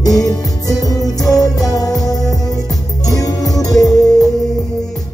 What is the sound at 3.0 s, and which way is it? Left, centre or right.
Music, left.